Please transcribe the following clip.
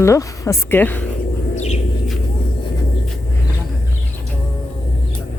হলো আজকে।